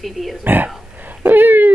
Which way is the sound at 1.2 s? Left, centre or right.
Right.